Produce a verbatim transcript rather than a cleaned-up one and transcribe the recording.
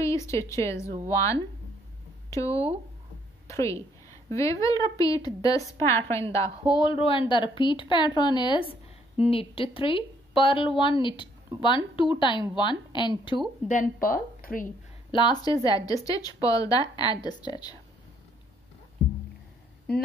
Three stitches, one, two, three. We will repeat this pattern in the whole row, and the repeat pattern is knit three, purl one, knit one, two time one and two, then purl three. Last is edge stitch, purl the edge stitch.